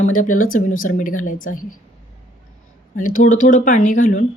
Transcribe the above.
यामध्ये आपल्याला चवीनुसार मीठ घालायचं आहे आणि थोडं थोडं पाणी घालून.